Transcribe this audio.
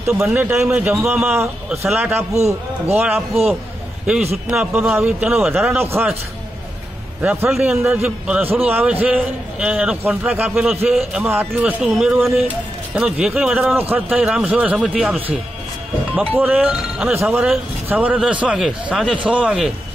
તો બંને ટાઈમે જમવામાં સલાડ આપવું, ગોળ આપવો એવી સૂચના આપવામાં આવી. તેનો વધારાનો ખર્ચ રેફરલની અંદર જે રસોડું આવે છે એનો કોન્ટ્રાક્ટ આપેલો છે, એમાં આટલી વસ્તુ ઉમેરવાની, એનો જે કંઈ વધારાનો ખર્ચ થાય રામસેવા સમિતિ આપશે. બપોરે અને સવારે 10 વાગે, સાંજે 6 વાગે.